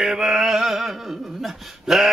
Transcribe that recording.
Black.